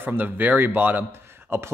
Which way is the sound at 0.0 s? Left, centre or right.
Right.